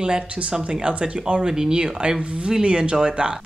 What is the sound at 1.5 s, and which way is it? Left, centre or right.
A woman's voice, right.